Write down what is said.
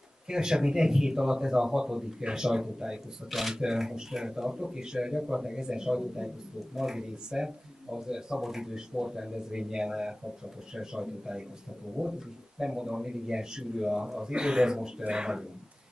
Kevesebb, mint egy hét alatt ez a hatodik sajtótájékoztató, amit most tartok, és gyakorlatilag ezen sajtótájékoztatók nagy része az szabadidős sportrendezvénnyel kapcsolatos sajtótájékoztató volt. Ez most nem mondom, hogy mindig ilyen sűrű az idő, de ez most nagyon.